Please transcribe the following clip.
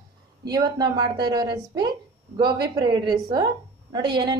ಇವತ್ತು ನಾವು ಮಾಡ್ತಾ ಇರೋ recipe gobi fried rice. ನೋಡಿ ಏನೇನು.